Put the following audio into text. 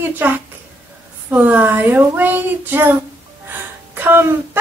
Jack, fly away, Jill. Come